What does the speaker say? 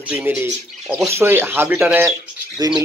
2 মিলি। অবশ্যই হাফ লিটারে 2 মিলি।